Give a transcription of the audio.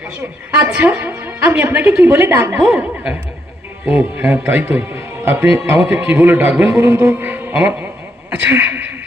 আচ্ছা, আমি আপনাকে কি বলে ডাকবো? হ্যাঁ? ও হ্যাঁ, তাই তো, আপনি আমাকে কি বলে ডাকবেন বলুন তো? আমার আচ্ছা।